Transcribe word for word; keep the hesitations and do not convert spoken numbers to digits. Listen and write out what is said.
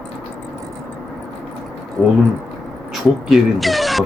Oğlum çok gerildim.